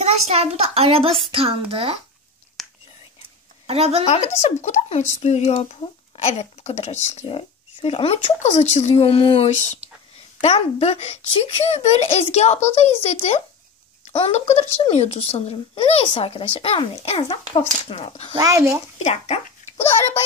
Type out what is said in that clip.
Arkadaşlar, bu da araba standı. Arabanın Arkadaşlar, bu kadar mı açılıyor ya bu? Evet, bu kadar açılıyor. Şöyle ama çok az açılıyormuş. Çünkü böyle Ezgi abla da izledim. Onda bu kadar açılmıyordu sanırım. Neyse arkadaşlar, önemli değil. En azından pop sakızım oldu. Ver be. Bir dakika. Bu da araba.